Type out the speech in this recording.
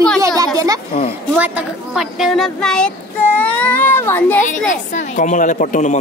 म त पट्याउन पाएँ त भन्दै। कमलालाई पट्याउन मन।